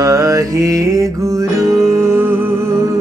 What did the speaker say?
Waheguru.